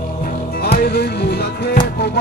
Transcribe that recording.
Ai rui mu lak khe Poubauhmei.